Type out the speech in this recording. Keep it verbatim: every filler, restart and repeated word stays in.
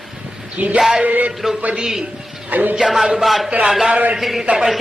की ज्या वेळेस द्रौपदी आणि हिच्या मागे बहात्तर हजार वर्षाची तपस्या.